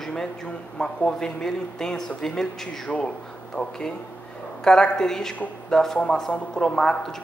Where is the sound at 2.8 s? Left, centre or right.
Centre.